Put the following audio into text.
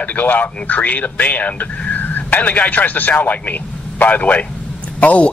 To go out and create a band, and the guy tries to sound like me, by the way. Oh,